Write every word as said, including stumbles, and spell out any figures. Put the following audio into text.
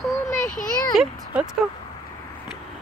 Hold my hand. Yeah, let's go.